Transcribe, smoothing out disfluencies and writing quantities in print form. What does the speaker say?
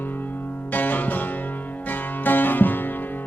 (no speech)